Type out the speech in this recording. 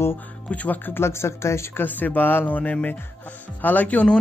कुछ वक्त लग सकता है शिकस्त से बहाल होने में। हालांकि उन्होंने।